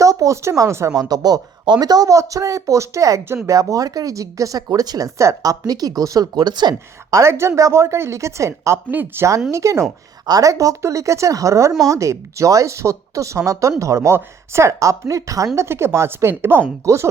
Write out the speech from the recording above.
তো পোস্টে মানুষের মন্তব্য। অমিতাভ বচ্চনের এই পোস্টে একজন ব্যবহারকারী জিজ্ঞাসা করেছিলেন, স্যার আপনি কি গোসল করেছেন? আরেকজন ব্যবহারকারী লিখেছেন, আপনি যাননি কেন? আরেক ভক্ত লিখেছেন, হর হর মহাদেব, জয় সত্য সনাতন ধর্ম। স্যার আপনি ঠান্ডা থেকে বাঁচবেন এবং গোসল।